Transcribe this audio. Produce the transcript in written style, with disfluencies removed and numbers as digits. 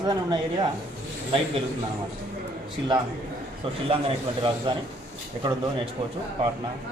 రాజధాని ఉన్న area light వెలుగుతుంది అనమాట, షిల్లాంగ్. సో షిల్లాంగ్ అనేటువంటి రాజధాని ఎక్కడుందో నేర్చుకోవచ్చు. పాట్నా.